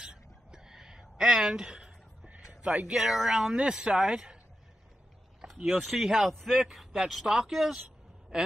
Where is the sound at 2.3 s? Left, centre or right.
Right.